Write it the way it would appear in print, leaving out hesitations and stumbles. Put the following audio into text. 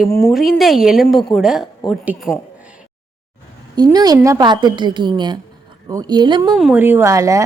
முறிந்த எலும்பு கூட ஒட்டிக்கும். இன்னும் என்ன பார்த்துட்ருக்கீங்க? எலும்பு முறிவால்.